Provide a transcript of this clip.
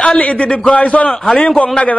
Alli idi dhibko haysono haliinkong nagada.